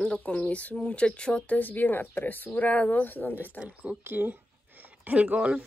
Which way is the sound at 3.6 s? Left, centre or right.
Right.